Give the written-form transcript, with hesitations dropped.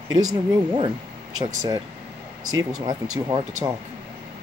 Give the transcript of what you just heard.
It isn't a real worm, Chuck said. Steve was laughing too hard to talk.